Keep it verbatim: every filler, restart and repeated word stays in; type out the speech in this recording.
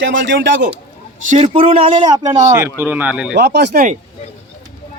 टायमाला देऊन टाकू. शिरपुरून आलेले आपल्या नाव. शिरपुरून आलेले. वापस नाही.